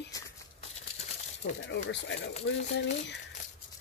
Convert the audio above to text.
Pull that over so I don't lose any.